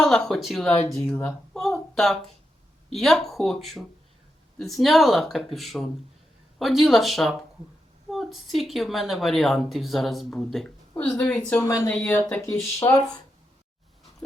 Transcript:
Хотіла, оділа. От так. Як хочу. Зняла капюшон, оділа шапку. От стільки в мене варіантів зараз буде. Ось дивіться, у мене є такий шарф.